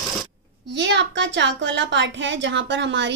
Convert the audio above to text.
ये आपका चाक वाला पार्ट है जहाँ पर हमारी